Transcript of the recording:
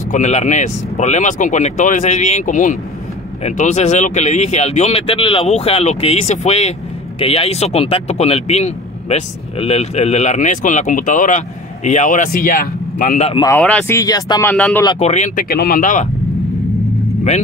Con el arnés. Problemas con conectores es bien común. Entonces es lo que le dije, al yo meterle la aguja, lo que hice fue que ya hizo contacto con el pin, ¿ves? El del arnés con la computadora. Y ahora sí ya manda, ahora sí ya está mandando la corriente que no mandaba. ¿Ven?